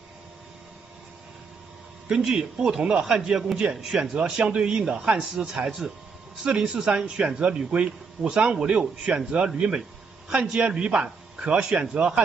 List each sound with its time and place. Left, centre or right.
2.0 s a man's voice: centre